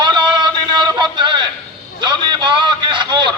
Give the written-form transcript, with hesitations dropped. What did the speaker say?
15 দিনের মধ্যে যদি বাবা কিস্কুর।